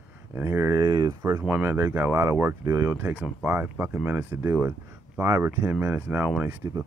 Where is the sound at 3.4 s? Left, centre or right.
Right.